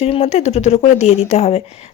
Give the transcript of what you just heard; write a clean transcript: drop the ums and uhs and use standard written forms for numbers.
মধ্যে দুটো দুটো করে দিয়ে দিতে হবে।